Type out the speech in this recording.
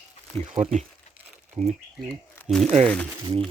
นี่คดนี่ ตรงนี้ นี่ เออ นี่ นี่